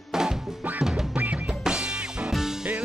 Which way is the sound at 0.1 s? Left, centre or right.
Centre.